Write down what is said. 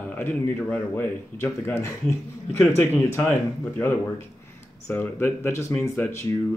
I didn't need it right away. You jumped the gun. You could have taken your time with your other work. So that just means that you